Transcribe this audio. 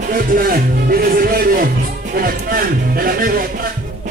Y desde luego, el amigo.